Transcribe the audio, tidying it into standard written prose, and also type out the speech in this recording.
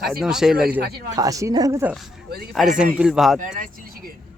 একদম সেই লাগছে। খাসি না কোথাও, আরে সিম্পল ভাত।